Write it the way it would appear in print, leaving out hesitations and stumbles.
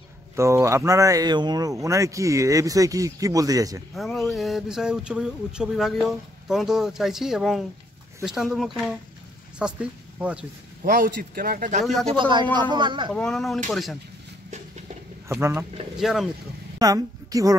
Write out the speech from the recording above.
তো আপনারা ওনার কি এই বিষয়ে কি কি বলতে চাইছেন? হ্যাঁ, আমরা এ বিষয়ে উচ্চ বিভাগীয় তদন্ত চাইছি এবং দৃষ্টান্তমূলক কোনো শাস্তি হওয়া উচিত। হওয়া উচিত, কেন একটা জাতীয় পতাকা অবমাননা উনি করেছেন। আপনার নাম? জিয়ারাম মিত্র। নাম কি ঘটনা?